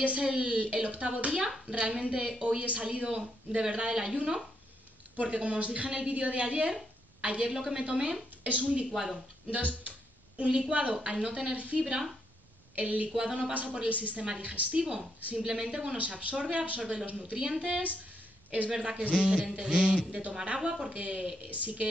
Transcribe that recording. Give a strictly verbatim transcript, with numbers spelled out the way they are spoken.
Es el, el octavo día, realmente hoy he salido de verdad del ayuno, porque como os dije en el vídeo de ayer, ayer lo que me tomé es un licuado. Entonces, un licuado, al no tener fibra, el licuado no pasa por el sistema digestivo, simplemente, bueno, se absorbe, absorbe los nutrientes. Es verdad que es diferente de, de tomar agua, porque sí que